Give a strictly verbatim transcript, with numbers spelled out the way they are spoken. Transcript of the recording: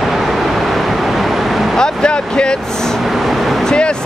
Up Dub Kits, T S.